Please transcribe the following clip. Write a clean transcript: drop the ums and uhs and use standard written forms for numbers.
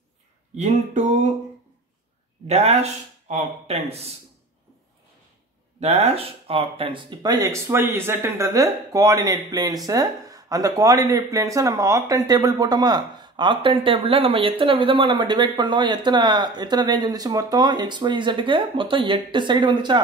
Into dash octants, dash octants. இப்போ X Y இசட்ன்றது coordinate planes. அந்த coordinate பிளேன்ஸை நம்ம Acton table போட்டோமா? ஆக்டன் டேபிளில் நம்ம எத்தனை விதமாக நம்ம டிவைட் பண்ணோம்? எத்தனை ரேஞ்ச் வந்துச்சு மொத்தம்? எக்ஸ் ஒய் இசட்டுக்கு மொத்தம் 8 சைடு வந்துச்சா?